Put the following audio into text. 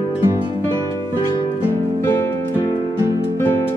(no speech)